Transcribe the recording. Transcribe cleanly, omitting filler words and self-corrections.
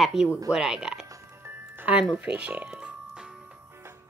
Happy with what I got. I'm appreciative.